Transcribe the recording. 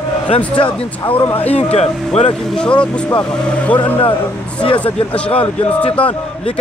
حنا مستعدين نتحاوروا مع اي كان، ولكن بشروط مسبقة. كون ان السياسة ديال الأشغال وديال الاستيطان اللي.